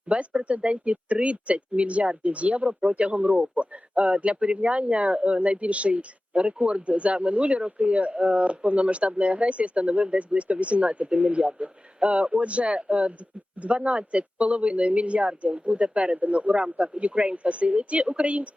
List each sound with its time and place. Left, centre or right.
0.1 s speech: right